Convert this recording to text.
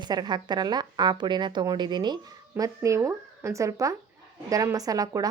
ಸಾರಿಗೆ ಹಾಕ್ತಾರಲ್ಲ, ಆ ಪುಡಿನ ತೊಗೊಂಡಿದ್ದೀನಿ. ಮತ್ತು ನೀವು ಒಂದು ಸ್ವಲ್ಪ ಗರಂ ಮಸಾಲ ಕೂಡ.